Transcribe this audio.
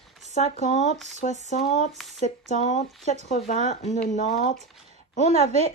50, 60, 70, 80, 90. On avait